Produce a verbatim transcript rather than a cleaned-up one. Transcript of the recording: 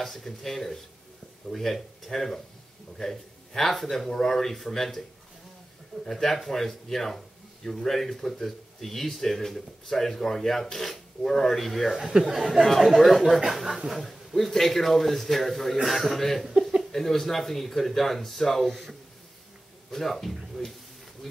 Plastic containers, but we had ten of them, okay? Half of them were already fermenting. At that point, you know, you're ready to put the, the yeast in, and the cider's going, yeah, we're already here. Now, we're, we're, we've taken over this territory, you're not coming in. And there was nothing you could have done, so, well, no, we, we